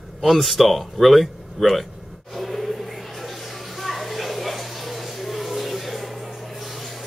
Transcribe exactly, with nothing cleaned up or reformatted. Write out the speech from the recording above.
On the stall. Really? Really?